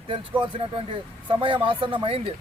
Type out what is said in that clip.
తెలుసుకోవాల్సినటువంటి సమయం ఆసన్నమైంది.